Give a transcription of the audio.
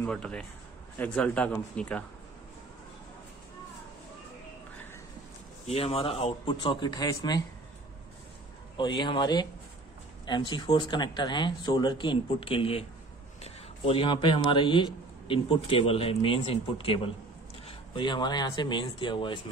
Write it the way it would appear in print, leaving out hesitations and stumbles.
Inverter है एक्सल्टा company का। ये हमारा आउटपुट सॉकेट है इसमें, और ये हमारे MC4 connector हैं सोलर के इनपुट के लिए। और यहाँ पे हमारा ये इनपुट केबल है, mains input cable, और ये हमारा यहाँ से मेंस दिया हुआ है इसमें।